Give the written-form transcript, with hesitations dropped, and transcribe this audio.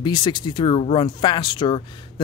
B63 will run faster than